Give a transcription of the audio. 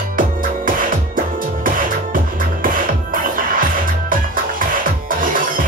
(no speech)